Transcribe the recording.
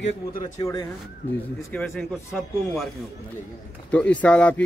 के कबूतर अच्छे उड़े हैं। जी जी। इसकी वजह से इनको सबको मुबारक हो। तो इस साल आपकी।